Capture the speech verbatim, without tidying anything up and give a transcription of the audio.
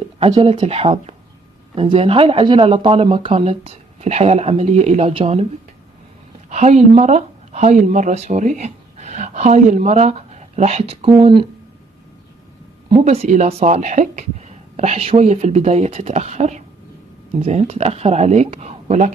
عجلة الحظ. زين، هاي العجلة لطالما كانت في الحياة العملية إلى جانبك، هاي المرة هاي المرة سوري هاي المرة راح تكون مو بس إلى صالحك، راح شوية في البداية تتأخر، زين، تتأخر عليك، ولكن.